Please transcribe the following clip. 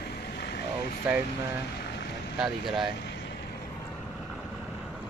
और उस साइड में भट्टा दिख रहा है।